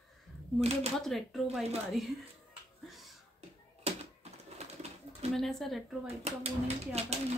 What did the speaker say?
मुझे बहुत retro vibe आ रही है। मैंने ऐसा रेट्रो वाइब का वो नहीं किया था।